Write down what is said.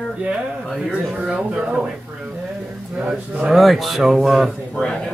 Yeah. Here's your Eldo. All right, so.